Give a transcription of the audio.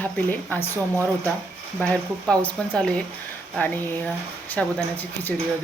पिले. आज सोमवार होता, बाहेर खूप पाऊस पण चालू आहे आणि साबुदाण्याची खिचडी वगैरे.